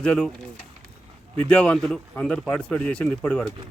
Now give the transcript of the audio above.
ప్రజలు, విద్యావంతులు అందరూ పార్టిసిపేట్ చేసింది ఇప్పటి వరకు.